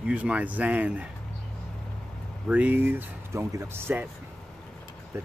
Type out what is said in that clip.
Use my Zen. Breathe, don't get upset. The